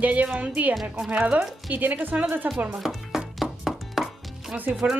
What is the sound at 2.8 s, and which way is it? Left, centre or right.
Speech, centre.